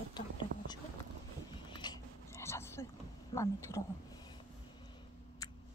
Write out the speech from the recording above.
했다 그래가지고 잘 샀어요. 마음에 들어요.